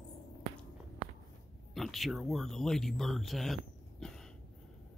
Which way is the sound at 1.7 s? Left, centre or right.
Centre.